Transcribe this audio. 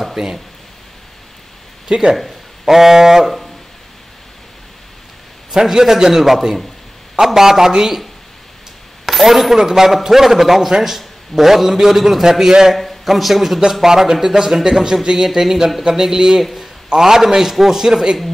सकते हैं, ठीक है। और फ्रेंड्स ये था जनरल बातें। अब बात आ गई ऑरिकुलर के बारे में, थोड़ा सा बताऊं फ्रेंड्स, बहुत लंबी ऑरिकुलर थेरेपी है, कम से कम इसको 10-12 घंटे, 10 घंटे कम से कम चाहिए ट्रेनिंग करने के लिए। आज मैं इसको सिर्फ एक